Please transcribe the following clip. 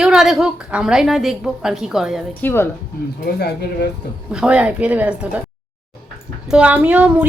কেউ না দেখুক, আমরাই নয় দেখবো, আর কি করা যাবে, কি বলো? সবাই তো আইপিএলে ব্যস্ত। সবাই আইপিএলে ব্যস্ততা। তো আমিও মুড়ি।